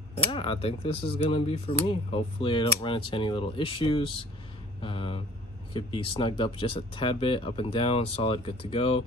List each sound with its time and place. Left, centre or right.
0.3 s speech: left